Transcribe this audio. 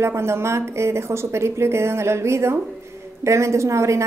Cuando Mac dejó su periplo y quedó en el olvido. Realmente es una obra.